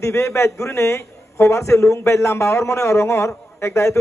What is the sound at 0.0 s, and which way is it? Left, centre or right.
A man's voice, left.